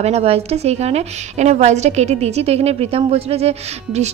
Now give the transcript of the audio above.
না ভয়েসটা, সেই কারণে এখানে ভয়েসটা কেটে দিয়েছি। তো এখানে প্রীতম বলছিল যে বৃষ্টি।